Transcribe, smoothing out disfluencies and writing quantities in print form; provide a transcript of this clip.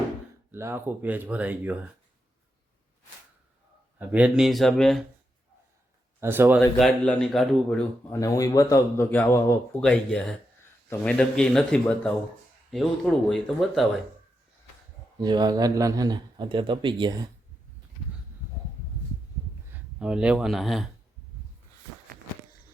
એટલે આખું પેજ ભરાઈ ગયો છે. આ ભેજની હિસાબે આ સવારે ગાડલાની કાઢવું પડ્યું અને હું એ બતાવતો હતો કે આવા આવા ફુગાઈ ગયા છે, તો મેડમ કે નથી બતાવવું. એવું થોડું હોય, તો બતાવાય. જો આ ગાડલાને છે ને અત્યારે તપી ગયા છે, હવે લેવાના હે.